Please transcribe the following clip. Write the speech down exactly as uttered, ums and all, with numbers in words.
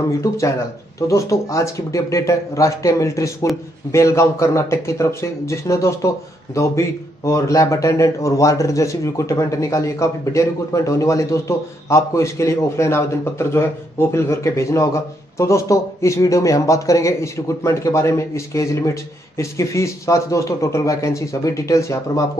YouTube channel. तो दोस्तों आज की वीडियो अपडेट है राष्ट्रीय मिलिट्री स्कूल बेलगांव कर्नाटक की तरफ से, जिसने दोस्तों धोबी और लैब अटेंडेंट और वार्डर जैसी रिक्रूटमेंट निकाली है। काफ़ी बढ़िया रिक्रूटमेंट होने वाली है दोस्तों। आपको इसके लिए ऑफलाइन आवेदन पत्र जो है वो फिल करके भेजना होगा। तो दोस्तों इस वीडियो में हम बात करेंगे इस रिक्रूटमेंट के बारे में, इसके एज लिमिट्स, इसकी फीस, साथ ही दोस्तों टोटल वैकेंसी, सभी डिटेल्स यहाँ पर मैं आपको।